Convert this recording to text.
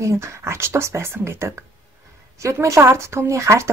Ач тус байсан гэдэг. Людмила ард түмний хайртай.